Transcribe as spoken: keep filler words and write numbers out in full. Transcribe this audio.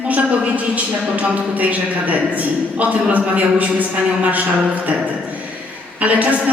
Można powiedzieć na początku tejże kadencji. O tym rozmawiałyśmy z panią marszałek wtedy. Ale czas.